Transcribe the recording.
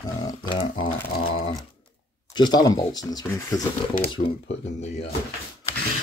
There are just Allen bolts in this one because of course we won't put in the